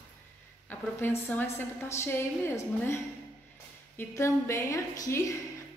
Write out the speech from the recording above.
A propensão é sempre estar cheio mesmo, né? E também aqui.